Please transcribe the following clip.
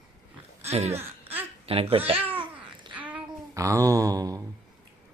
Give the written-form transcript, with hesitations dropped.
ఇదిగో వెనక్కి పెట్టా.